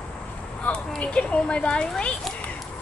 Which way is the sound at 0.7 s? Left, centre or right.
Left.